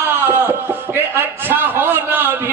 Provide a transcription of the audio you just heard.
कि अच्छा होना भी।